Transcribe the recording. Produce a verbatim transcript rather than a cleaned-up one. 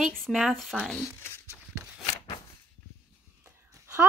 Makes math fun.